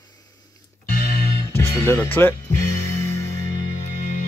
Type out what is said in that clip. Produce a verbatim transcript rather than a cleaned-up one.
Just a little clip.